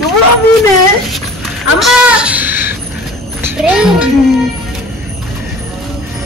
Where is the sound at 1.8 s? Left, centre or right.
Centre.